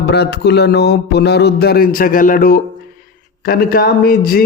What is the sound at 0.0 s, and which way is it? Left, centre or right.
Speech, left.